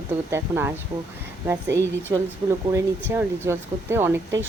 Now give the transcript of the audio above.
করতে করতে এখন আসবো। ব্যাস এই রিচুয়ালসগুলো করে নিচ্ছে। আর রিচুয়ালস করতে অনেকটাই।